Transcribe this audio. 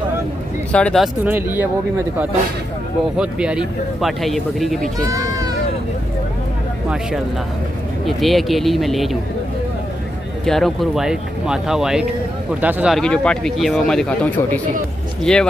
10.5 की उन्होंने ली है, वो भी मैं दिखाता हूँ। बहुत प्यारी पठ है ये बकरी के पीछे, माशाल्लाह। ये दे अकेली मैं ले जाऊँ। चारों खुर वाइट, माथा वाइट। और 10,000 की जो पठ बिकी है वो मैं दिखाता हूँ छोटी सी। ये।